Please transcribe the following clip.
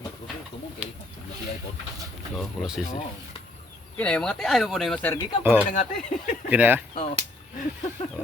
Oh, wala sisi. Kina yung mga te, ayaw po na yung Master Gikan po na nga te. Kini ah. Oo.